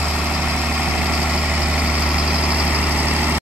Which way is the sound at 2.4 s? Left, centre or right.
Right.